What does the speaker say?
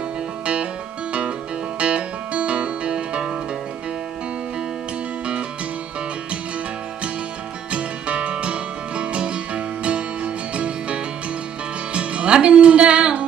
Well, I've been down.